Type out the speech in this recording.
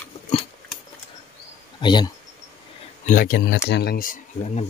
Ayan. Nilagyan na natin ng langis. Wala na.